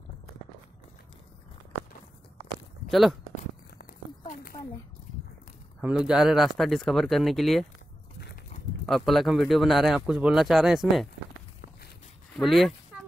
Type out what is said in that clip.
चलो हम लोग जा रहे हैं रास्ता डिस्कवर करने के लिए। और पलक हम वीडियो बना रहे हैं, आप कुछ बोलना चाह रहे हैं इसमें? बोलिए।